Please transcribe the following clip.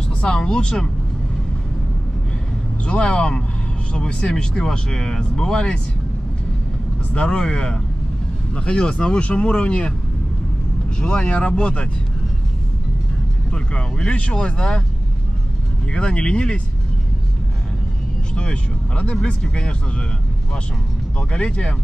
Что самым лучшим. Желаю вам, чтобы все мечты ваши сбывались, здоровье находилось на высшем уровне, желание работать только увеличилось, да, никогда не ленились. Что еще? Родным, близким, конечно же, вашим долголетием.